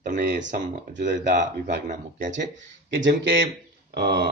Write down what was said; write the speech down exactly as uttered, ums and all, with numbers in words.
તમને સમ જુદા જુદા વિભાગના મૂક્યા છે કે જેમ કે.